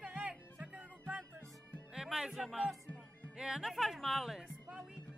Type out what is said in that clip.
Carrego, já carregou tantas. É mais uma. É, não faz mal.